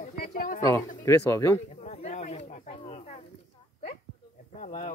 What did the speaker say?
Ó, quer ver só, viu? É pra lá.